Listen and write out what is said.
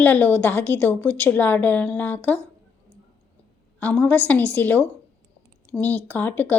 దాగి దోబూచులాడలేక అమావాస్య నిశిలో నీ కాటుక.